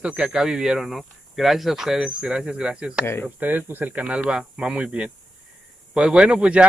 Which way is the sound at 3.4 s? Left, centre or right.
Right.